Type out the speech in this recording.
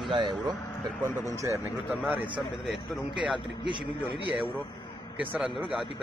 Euro per quanto concerne Grottammare e San Benedetto, nonché altri 10 milioni di euro che saranno erogati.